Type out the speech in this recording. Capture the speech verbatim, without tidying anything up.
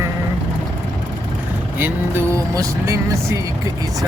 Hindu, Muslim, Sikh, Isai.